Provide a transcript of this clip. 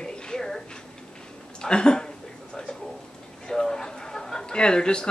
A year. I've been driving stick since high school, so. Yeah, they're just